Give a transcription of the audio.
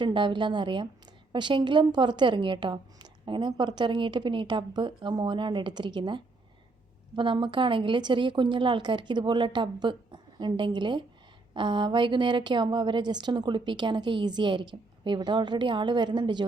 ഉണ്ടാവില്ല എന്നറിയാം. പക്ഷേ എങ്കിലും പുറത്തിറങ്ങി കേട്ടോ. അങ്ങനെ പുറത്തിറങ്ങിയിട്ട് പിന്നെ ഈ ടബ് മോനാണ് എടുത്തിരിക്കുന്നത്. അപ്പോൾ നമുക്കാണെങ്കിൽ ചെറിയ കുഞ്ഞുള്ള ആൾക്കാർക്ക് ഇതുപോലുള്ള ടബ് ഉണ്ടെങ്കിൽ വൈകുന്നേരമൊക്കെ ആകുമ്പോൾ അവരെ ജസ്റ്റ് ഒന്ന് കുളിപ്പിക്കാനൊക്കെ ഈസി ആയിരിക്കും. അപ്പോൾ ഇവിടെ ഓൾറെഡി ആൾ വരുന്നുണ്ട്.